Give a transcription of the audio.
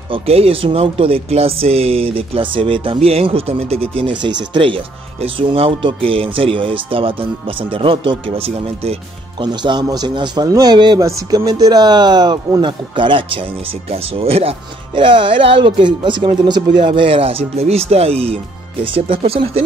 Ok, es un auto de clase B también, justamente que tiene 6 estrellas. Es un auto que en serio está bastante roto, que básicamente cuando estábamos en Asphalt 9, básicamente era una cucaracha en ese caso. Era algo que básicamente no se podía ver a simple vista y que ciertas personas tenían.